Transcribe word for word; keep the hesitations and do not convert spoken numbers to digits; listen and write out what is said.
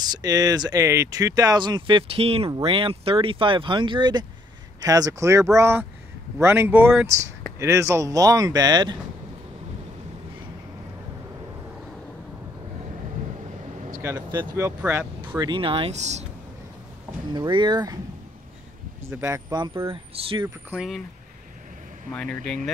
This is a two thousand fifteen Ram thirty-five hundred, has a clear bra, running boards. It is a long bed. It's got a fifth wheel prep, pretty nice. In the rear, here's the back bumper, super clean. Minor ding there.